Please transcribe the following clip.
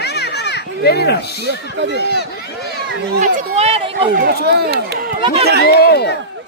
때리라. 뭐야, 끝까지. 같이 놓아야 돼, 이거. 그렇지. 붙어줘.